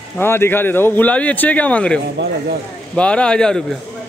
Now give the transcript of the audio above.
हाँ दिखा देता हूँ। वो गुलाबी अच्छे क्या मांग रहे हो? 12,000 रुपया।